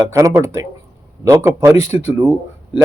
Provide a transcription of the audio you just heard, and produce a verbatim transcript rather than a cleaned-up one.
కనపడతాయి. లోక పరిస్థితులు.